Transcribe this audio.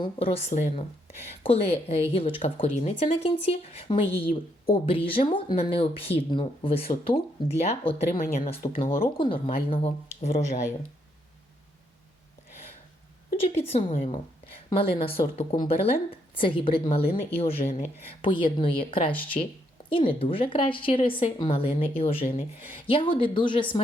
Рослину. Коли гілочка вкоріниться на кінці, ми її обріжемо на необхідну висоту для отримання наступного року нормального врожаю. Отже, підсумуємо. Малина сорту Кумберленд – це гібрид малини і ожини. Поєднує кращі і не дуже кращі риси малини і ожини. Ягоди дуже смачні.